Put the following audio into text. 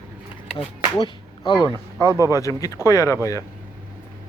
Al, oy, al onu. Al babacığım, git koy arabaya.